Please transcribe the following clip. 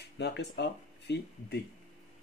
ناقص A في D.